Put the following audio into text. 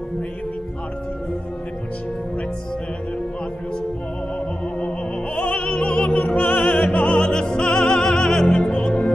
Nei ritardi le dolci purezze del patrio suol un regal servo.